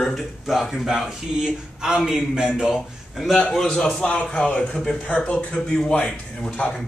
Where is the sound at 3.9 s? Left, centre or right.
Left.